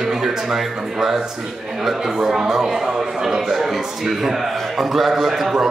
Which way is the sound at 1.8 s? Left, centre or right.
Centre.